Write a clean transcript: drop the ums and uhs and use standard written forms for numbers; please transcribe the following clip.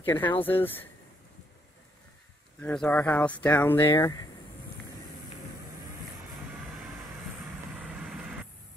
Houses. There's our house down there.